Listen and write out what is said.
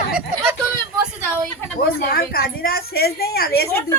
তুমি বসে যাও এখানে, বসে। ওর মার কাজের আর শেষ নেই, আর এসে।